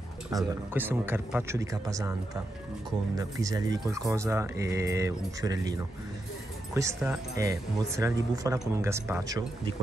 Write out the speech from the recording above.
Allora, questo è un carpaccio di capasanta con piselli di qualcosa e un fiorellino. Questa è mozzarella di bufala con un gazpacho di